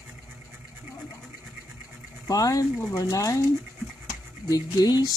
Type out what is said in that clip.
5 over 9 degrees.